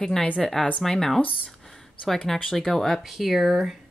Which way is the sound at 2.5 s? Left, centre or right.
Centre.